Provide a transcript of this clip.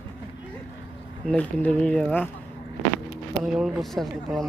இன்றைக்கி இந்த வீடியோ தான். பாருங்க எவ்வளோ பெருசாக இருக்குது பழம்.